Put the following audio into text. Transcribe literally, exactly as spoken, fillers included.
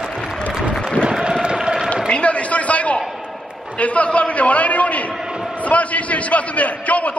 みんなで一人最後エスアスファミリーで笑えるように素晴らしい一年にしますんで、今日も。